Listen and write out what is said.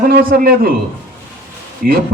అవసరం లేదు.